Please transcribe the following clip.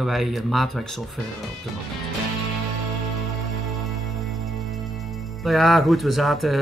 Wij maatwerksoftware op de markt. Nou ja, goed, we zaten